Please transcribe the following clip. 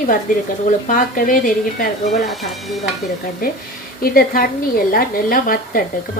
வந்திருக்கு. உங்களுக்கு பார்க்கவே தெரியும் பாருங்க எவ்வளோ தண்ணி வந்திருக்குன்னு. இந்த தண்ணி எல்லாம் நல்லா வத்தட்டுக்கும்.